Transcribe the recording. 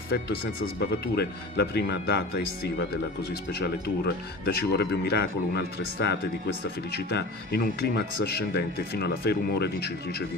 Perfetto e senza sbavature la prima data estiva della così speciale tour. Da Ci vorrebbe un miracolo, un'altra estate di questa felicità, in un climax ascendente fino alla Fai Rumore vincitrice di